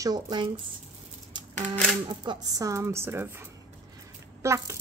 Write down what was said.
Short lengths. I've got some sort of black